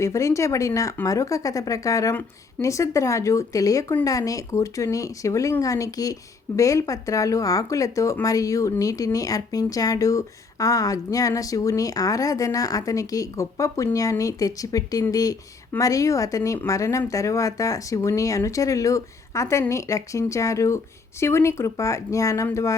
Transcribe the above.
వివరించబడిన మరొక కథ ప్రకారం నిషధరాజు తెలియకుండానే కూర్చుని శివలింగానికి బేల్పత్రాలు ఆకులతో మరియు నీటిని అర్పించాడు. ఆ అజ్ఞాన శివుని ఆరాధన అతనికి గొప్ప పుణ్యాన్ని తెచ్చిపెట్టింది మరియు అతని మరణం తరువాత శివుని అనుచరులు అతన్ని రక్షించారు. శివుని కృప జ్ఞానం ద్వారా.